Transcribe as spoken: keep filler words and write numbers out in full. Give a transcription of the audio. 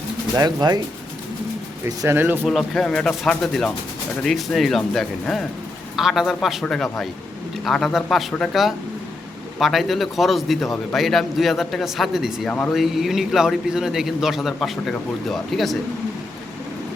যাই হোক ভাই, এই চ্যানেল উপলক্ষে আমি একটা ছাড়তে দিলাম, একটা রিস্ক নিয়ে নিলাম। দেখেন, হ্যাঁ, আট হাজার পাঁচশো টাকা ভাই, আট হাজার পাঁচশো টাকা পাঠাইতে হলে খরচ দিতে হবে ভাই। এটা আমি দুই হাজার টাকা ছাড়তে দিছি। আমার ওই ইউনিক লাহোরি পিছনে দেখেন দশ হাজার পাঁচশো টাকা পোস্ট দেওয়া, ঠিক আছে।